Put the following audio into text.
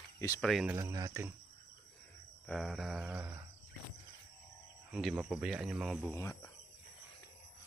I-spray na lang natin para hindi mapabayaan yung mga bunga.